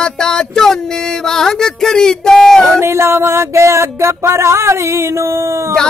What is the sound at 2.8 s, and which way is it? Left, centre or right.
Music, right.